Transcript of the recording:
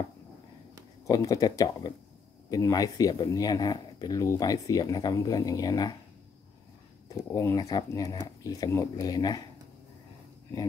ก้นก็จะเจาะแบบเป็นไม้เสียบแบบนี้นะฮะเป็นรูไม้เสียบนะครับเพื่อนๆอย่างเงี้ยนะ ทุกองค์นะครับเนี่ยนะมีกันหมดเลยนะ เนี่ย